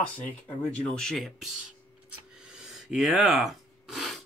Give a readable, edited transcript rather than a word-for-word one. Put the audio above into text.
Classic original ships. Yeah.